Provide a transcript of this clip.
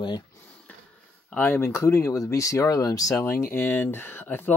I am including it with the VCR that I'm selling, and I thought